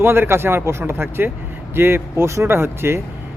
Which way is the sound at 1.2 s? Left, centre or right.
Right.